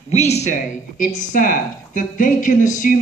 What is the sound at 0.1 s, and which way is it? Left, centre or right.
Speech, left.